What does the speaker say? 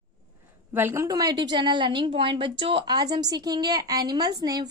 Welcome to my YouTube channel Learning Point. बच्चों, आज हम सीखेंगे एनिमल्स नेम।